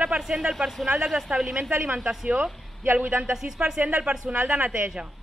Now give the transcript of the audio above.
Del personal dels establiments d'alimentació i el 86% del personal de neteja.